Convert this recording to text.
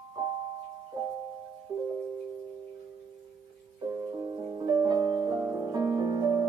(no speech)